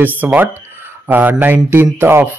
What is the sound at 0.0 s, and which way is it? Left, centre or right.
Speech, right.